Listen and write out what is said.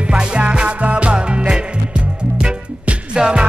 Fire I go burn them. Some.